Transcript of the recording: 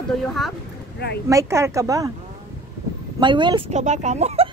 Do you have? Right. May car ka ba? May wheels ka ba kamo?